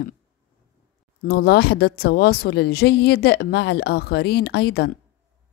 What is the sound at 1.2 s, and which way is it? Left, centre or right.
A woman's voice, left.